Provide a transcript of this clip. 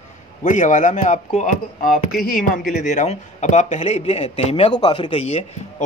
वही हवाला मैं आपको अब आपके ही इमाम के लिए दे रहा हूँ। अब आप पहले इब्न तैमिया को काफिर कहिए।